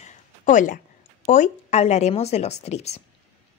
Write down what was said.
Hola, hoy hablaremos de los trips.